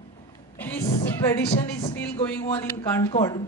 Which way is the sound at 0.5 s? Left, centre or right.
Centre.